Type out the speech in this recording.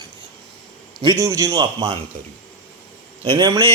વિદુરજીનું અપમાન કર્યું. અને એમણે.